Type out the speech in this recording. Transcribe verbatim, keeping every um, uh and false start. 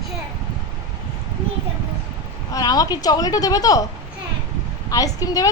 হ্যাঁ, নিয়ে যাবো। আর আমাকে চকলেটও দেবে তো? হ্যাঁ। আইসক্রিম দেবে?